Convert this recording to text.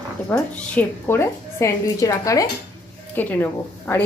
এবার শেপ করে স্যান্ডউইচের আকারে কেটে নেব। আর